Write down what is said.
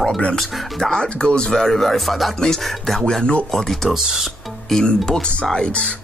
Problems. That goes very, very far. That means there were no auditors in both sides.